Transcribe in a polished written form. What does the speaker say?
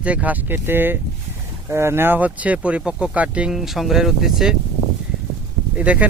যে ঘাস কেটে নেওয়া হচ্ছে পরিপক্ক কাটিং সংগ্রহের উদ্দেশ্যে। এই দেখেন।